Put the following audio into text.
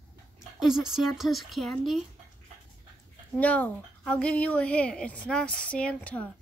Is it Santa's candy? No, I'll give you a hint. It's not Santa.